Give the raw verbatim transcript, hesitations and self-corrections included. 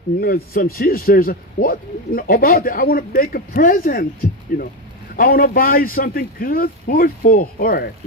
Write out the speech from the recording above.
You know, some sisters, what you know, about that? I want to make a present, you know. I want to buy something good food for her.